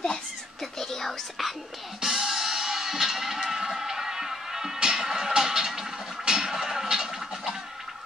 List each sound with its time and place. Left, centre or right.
0.7 s music: centre
2.0 s music: centre
5.7 s a sound: centre